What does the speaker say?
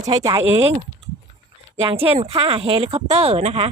ใช้จ่ายเอง อย่างเช่นค่าเฮลิคอปเตอร์นะคะ